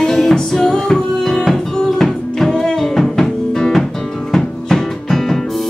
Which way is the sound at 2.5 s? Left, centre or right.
Centre.